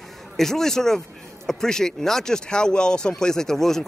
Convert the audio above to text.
Is really sort of appreciate not just how well some place like the Rosen.